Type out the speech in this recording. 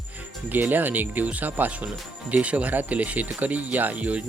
गेल्या अनेक दिवसापासून देशभरातील शेतकरी या योजने.